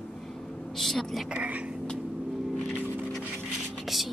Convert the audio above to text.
Slaap lekker. Ik zie.